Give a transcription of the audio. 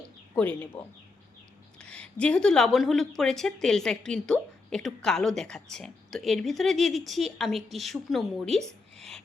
করে নেব। যেহেতু লবণ হলুদ পড়েছে, তেলটা কিন্তু একটু কালো দেখাচ্ছে। তো এর ভিতরে দিয়ে দিচ্ছি আমি একটি শুকনো মরিচ।